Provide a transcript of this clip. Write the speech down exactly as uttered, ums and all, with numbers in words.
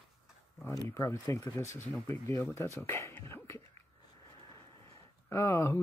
A lot of you probably think that this is no big deal, but that's okay. I don't care. Oh, who